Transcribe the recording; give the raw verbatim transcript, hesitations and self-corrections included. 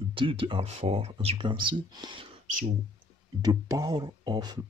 D D R four, as you can see. So the power of